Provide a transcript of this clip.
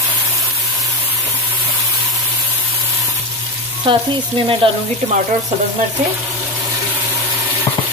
साथ ही इसमें मैं डालूंगी टमाटर और सब्ज़ मिर्चें।